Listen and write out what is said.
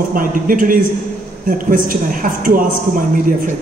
Of my dignitaries, that question I have to ask to my media friends.